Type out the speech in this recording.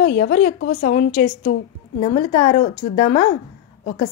ఎవరు ఎక్కువ సౌండ్ చేస్తూ నములుతారో చూద్దామా? ఒక.